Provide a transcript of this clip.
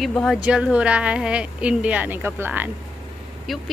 बहुत जल्द हो रहा है इंडिया आने का प्लान। यूपी।